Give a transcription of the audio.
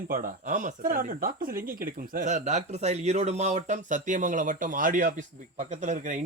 பாடா? ஆமா sir. Sir, doctor எங்கே கிடைக்கும் sir? Sir, doctor soil Erode மாவட்டம் சத்தியமங்கலம் வட்டம் ஆடியோ ஆபீஸ் பக்கத்துல இருக்கிற.